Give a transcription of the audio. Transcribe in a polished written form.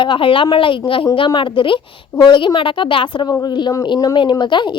ಹಳ್ಳ ಮಳ್ಳ ಹಿಂಗೆ ಹಿಂಗೆ ಮಾಡ್ತೀರಿ. ಹೋಳ್ಗೆ ಮಾಡೋಕೆ ಬೇಸ್ರ ಬಂದ್ರು ಇನ್ನೊಮ್ಮೆ ನಿಮಗೆ.